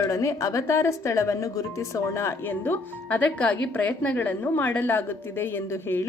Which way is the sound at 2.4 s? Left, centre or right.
Left.